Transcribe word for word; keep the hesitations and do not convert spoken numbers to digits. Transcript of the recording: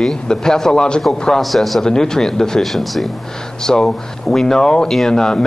The pathological process of a nutrient deficiency. So we know in uh,